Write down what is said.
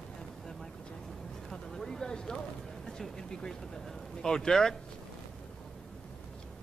The Michael Jackson. It's called the Where are you guys going? It'd be great for the. Oh, Derek?